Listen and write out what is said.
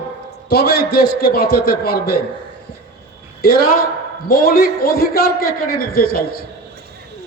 তবেই দেশকে বাঁচাতে পারবেন। এরা মৌলিক অধিকারকে কেড়ে নিতে চাইছে।